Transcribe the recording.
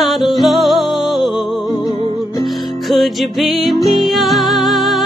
Not alone. Could you beam me up?